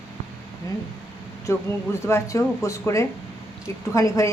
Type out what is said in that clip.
চোখ মুখ বুঝতে পারছো, উপোস করে একটুখানি হয়ে।